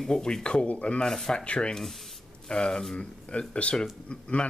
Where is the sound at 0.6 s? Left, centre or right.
Left.